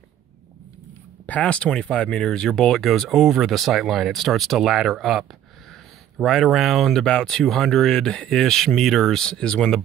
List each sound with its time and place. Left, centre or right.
1.2 s speech: left; by 5.2 s centre
6.2 s speech: centre
6.9 s speech: centre